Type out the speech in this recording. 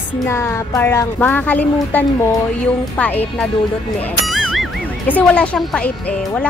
Na parang makakalimutan mo yung pait na dulot ni ex. Kasi wala siyang pait eh. Wala.